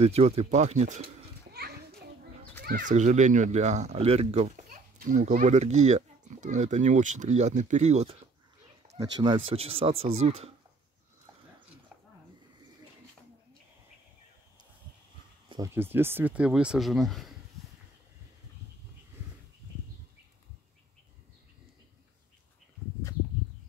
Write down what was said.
Цветет и пахнет. Но, к сожалению, для аллергиков, ну, у кого аллергия, то это не очень приятный период. Начинает все чесаться, зуд. Так, и здесь цветы высажены.